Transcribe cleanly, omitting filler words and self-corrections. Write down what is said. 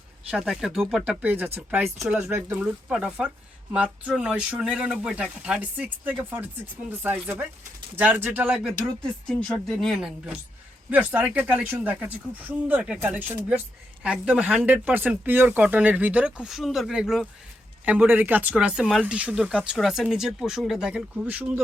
সাথে একটা দোপাট্টা পেয়ে যাচ্ছে। প্রাইস চলে আসবে একদম লুটপাট অফার, মাত্র 999 টাকা। 36 থেকে 46 পর্যন্ত সাইজ হবে। যার যেটা লাগবে দ্রুত স্ক্রিনশট দিয়ে নিয়ে নেন ভিউয়ার্স। ভিউয়ার্স, আরেকটা কালেকশন দেখাচ্ছি, খুব সুন্দর একটা কালেকশন ভিউয়ার্স, একদম 100% পিওর কটনের ভিতরে খুব সুন্দর করে এগুলো এমব্রয়ডারি কাজ করা আছে, মাল্টি সুন্দর কাজ করা আছে। নিচের পোর্শনটা দেখেন, খুবই সুন্দর।